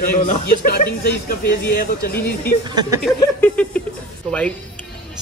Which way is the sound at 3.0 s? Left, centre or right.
Centre.